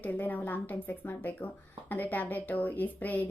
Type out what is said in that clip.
ಇಲ್ಲದೆ ನಾವು long time sex ಮಾಡಬೇಕು ಅಂದರೆ ಟ್ಯಾಬ್ಲೆಟು, ಈ ಸ್ಪ್ರೇ.